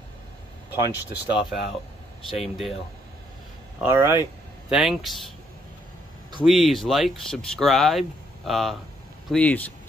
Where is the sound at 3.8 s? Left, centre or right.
Centre.